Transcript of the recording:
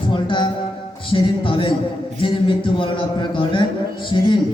ফলটা সেদিন পাবেন, যেদিন মৃত্যুবরণ আপনারা করবেন সেদিন।